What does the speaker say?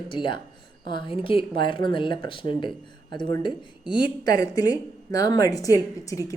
പറ്റില്ല, എനിക്ക് വയറിന് നല്ല പ്രശ്നമുണ്ട്. അതുകൊണ്ട് ഈ തരത്തിൽ നാം അടിച്ചേൽപ്പിച്ചിരിക്കുന്ന.